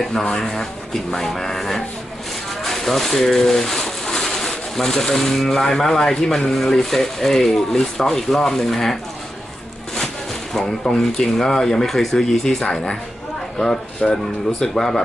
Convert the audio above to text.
ล็กน้อยนะครับกลิ่นใหม่มานะ ก็คือ มันจะเป็นลายม้าลายที่มัน reset เอ้ย restock อีกรอบหนึ่งนะฮะ บอกตรงจริงๆก็ยังไม่เคยซื้อ Yeezy ใส่นะ ก็เป็นรู้สึกว่าแบบ